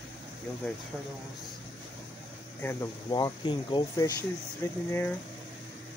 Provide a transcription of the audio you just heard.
Those are turtles. And the walking goldfishes right in there.